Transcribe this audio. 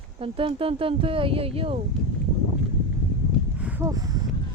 തണുത്ത് തണുത്ത് തണുത്ത് തണുത്ത്. അയ്യോ അയ്യോ.